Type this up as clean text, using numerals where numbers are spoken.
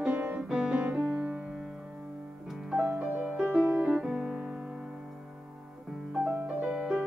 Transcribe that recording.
(no speech)